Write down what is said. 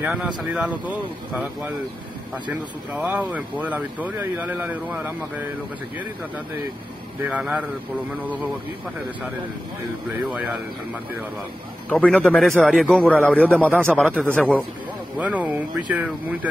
Mañana salir a darlo todo, cada cual haciendo su trabajo en pos de la victoria y darle la alegrón a Granma, que es lo que se quiere, y tratar de ganar por lo menos dos juegos aquí para regresar el playoff allá al Mártir de Barbados. ¿Qué opinión te merece Dariel Góngora, el abridor de Matanza, para este tercer juego? Bueno, un pitcher muy